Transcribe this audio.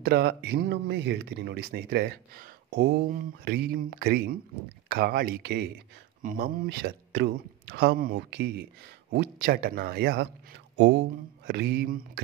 ಮಂತ್ರ ಇನ್ನೊಮ್ಮೆ ಹೇಳ್ತೀನಿ ನೋಡಿ ಸ್ನೇಹಿತರೆ. ಓಂ ಹ್ರೀಂ ಕ್ರೀಂ ಕಾಳಿಕೆ ಮಂ ಶತ್ರು ಹಮ್ಮುಖಿ ಉಚ್ಚಟನಾಯ ಓಂ ಹ್ರೀಂ.